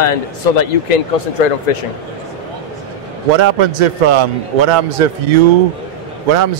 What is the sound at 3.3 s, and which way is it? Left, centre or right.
Speech, right.